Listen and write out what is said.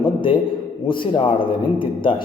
ಮಧ್ಯೆ ಉಸಿರಾಡದೆ ನಿಂತಿದ್ದ.